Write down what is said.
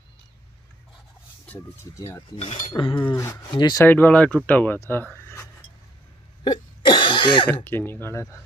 सभी चीज़ें आती हैं। ये साइड वाला टूटा हुआ था, ये करके निकाला था।